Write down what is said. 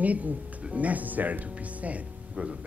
Needn't necessary to be said because of